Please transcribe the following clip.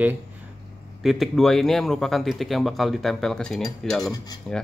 Oke. Titik dua ini merupakan titik yang bakal ditempel ke sini di dalam ya.